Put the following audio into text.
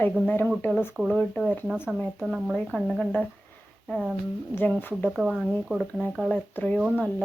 വൈകുന്നേരം കുട്ടികൾ സ്കൂൾ വിട്ട് വരുന്ന സമയത്ത് നമ്മൾ ഈ കണ്ണ് കണ്ട ജങ്ക് ഫുഡൊക്കെ വാങ്ങി കൊടുക്കണേക്കാൾ എത്രയോ.